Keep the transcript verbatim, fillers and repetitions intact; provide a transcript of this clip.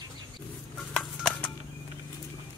(no speech)